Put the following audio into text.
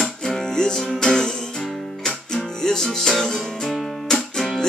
Isn't me, isn't seen.